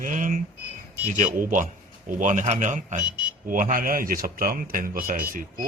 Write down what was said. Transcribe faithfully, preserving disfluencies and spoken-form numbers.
이제 오 번, 오 번에 하면, 아니, 오 번 하면 이제 접점 되는 것을 알 수 있고.